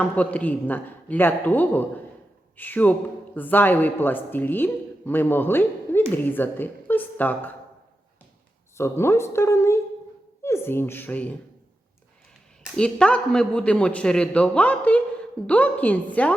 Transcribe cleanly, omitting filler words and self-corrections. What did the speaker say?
Нам потрібна для того, щоб зайвий пластилін ми могли відрізати ось так. З одної сторони і з іншої. І так ми будемо чередувати до кінця.